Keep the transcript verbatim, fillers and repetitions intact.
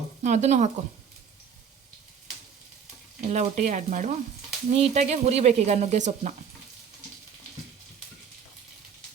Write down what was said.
ಅದನ್ನು ಹಾಕು. ಎಲ್ಲ ಒಟ್ಟಿಗೆ ಆ್ಯಡ್ ಮಾಡು. ನೀಟಾಗಿ ಹುರಿಬೇಕೀಗ ನುಗ್ಗೆ ಸೊಪ್ಪನ್ನ.